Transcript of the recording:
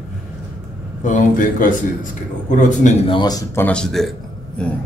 ただの電解水ですけど、これは常に流しっぱなしで、うん。